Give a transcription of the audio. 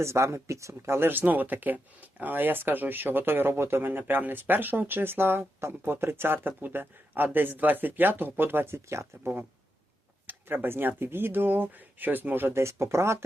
З вами підсумки. Але ж знову таки, я скажу, що готові роботи у мене прямо не з першого числа, там по 30 буде, а десь з 25 по 25, бо треба зняти відео, щось може десь попрати.